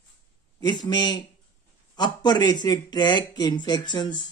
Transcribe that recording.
इसमें upper respiratory tract के infections.